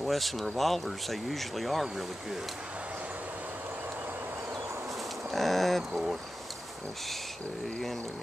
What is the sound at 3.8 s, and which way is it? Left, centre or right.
Vehicle, right.